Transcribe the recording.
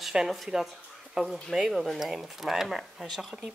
Sven of hij dat ook nog mee wilde nemen voor mij, maar hij zag het niet.